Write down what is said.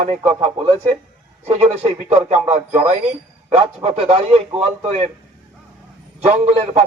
অনেক কথা বলেছে, সেই জন্য সেই বিতর্কে আমরা জড়াইনি। রাজপথে দাঁড়িয়ে গোয়ালতোড়ের জঙ্গলের পাশে।